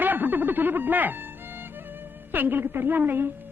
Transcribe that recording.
புட்டு புட்டு சொல்லி புட்டுனே. எங்களுக்கு தெரியாமலேயே.